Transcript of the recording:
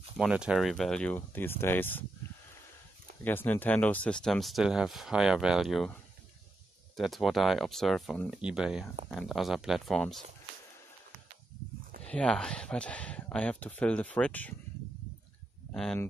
monetary value these days. I guess Nintendo systems still have higher value. That's what I observe on eBay and other platforms. Yeah, but I have to fill the fridge and